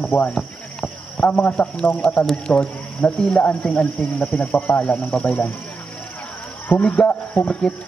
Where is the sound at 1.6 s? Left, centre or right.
Centre.